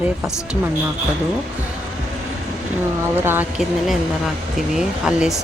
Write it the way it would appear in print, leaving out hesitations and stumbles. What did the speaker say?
First ಮಣ್ಣು ಹಾಕೋದು. ಅವ್ರು ಹಾಕಿದ್ಮೇಲೆ ಎಲ್ಲರೂ ಹಾಕ್ತೀವಿ ಅಲ್ಲಿ.